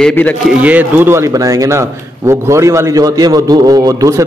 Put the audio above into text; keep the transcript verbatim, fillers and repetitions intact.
ये भी रखी, ये दूध वाली बनाएंगे ना, वो घोड़ी वाली जो होती है वो, दू, वो दूसरे।